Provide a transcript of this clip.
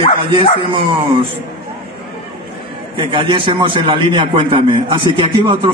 Que cayésemos en la línea Cuéntame. Así que aquí va otro.